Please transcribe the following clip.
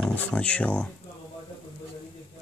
Сначала.